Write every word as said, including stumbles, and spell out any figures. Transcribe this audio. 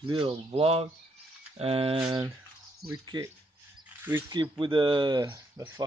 Little vlog, and we keep we keep with the the.